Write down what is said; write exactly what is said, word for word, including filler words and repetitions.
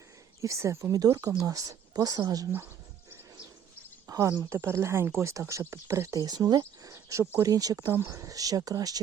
І все, помідорка в нас посаджена. Гарно тепер легенько ось так ще притиснули, щоб корінчик там ще краще.